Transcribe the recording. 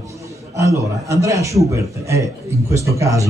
Allora, Andrea Schubert è in questo caso